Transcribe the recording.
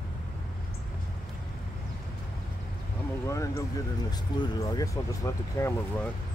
I'm gonna run and go get an excluder. I guess I'll just let the camera run.